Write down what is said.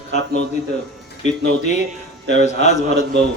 खात नव्हती, पित नव्हती, त्यावेळेस हाच भारत भाऊ.